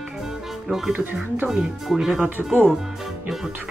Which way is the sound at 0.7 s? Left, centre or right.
Centre.